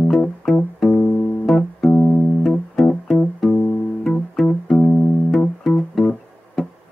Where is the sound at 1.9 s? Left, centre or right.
Left.